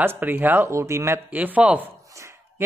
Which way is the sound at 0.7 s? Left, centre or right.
Right.